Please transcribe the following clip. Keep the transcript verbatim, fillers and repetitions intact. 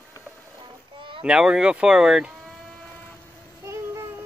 Now we're gonna go forward.